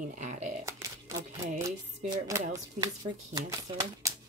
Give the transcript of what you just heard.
At it. Okay, Spirit, what else, please, for Cancer?